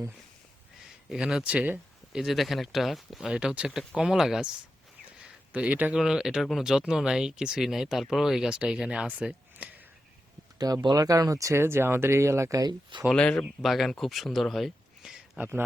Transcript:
এখানে হচ্ছে এই যে দেখেন একটা, এটা হচ্ছে একটা কমলা গাছ। তো এটার কোনো যত্ন নাই, কিছুই নাই, তারপরেও এই গাছটা এখানে আছে। এটা বলার কারণ হচ্ছে যে আমাদের এই এলাকায় ফলের বাগান খুব সুন্দর হয়। আপনার।